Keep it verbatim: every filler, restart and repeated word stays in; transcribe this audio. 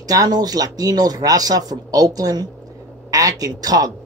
Chicanos, Latinos, Raza from Oakland act and talk.